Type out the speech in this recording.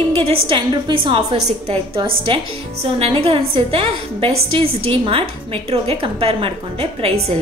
ನಿಮಗೆ just 10 rupees offer ಸಿಗ್ತಾ ಇತ್ತು ಅಷ್ಟೇ. ಸೊ ನನಗೆ ಅನಿಸುತ್ತೆ best is DMart ಮೆಟ್ರೋಗೆ compare ಮಾಡಿಕೊಂಡೆ ಪ್ರೈಸಲ್ಲಿ.